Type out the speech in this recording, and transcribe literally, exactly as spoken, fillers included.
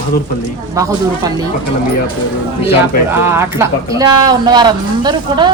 బహదూర్పల్లి. బహదూర్పల్లి, పక్కన మియాపూర్, మియాపూర్, ఆ, అట్లా ఇలా ఉన్న వారందరూ కూడా.